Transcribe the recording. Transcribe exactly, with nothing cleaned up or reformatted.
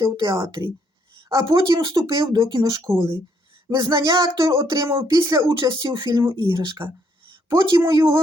У театрі, а потім вступив до кіношколи. Визнання актор отримав після участі у фільму «Іграшка». Потім у його